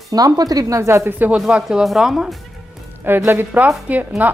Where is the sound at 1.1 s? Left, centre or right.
Right.